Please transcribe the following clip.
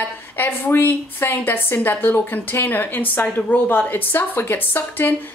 Everything that's in that little container inside the robot itself will get sucked in.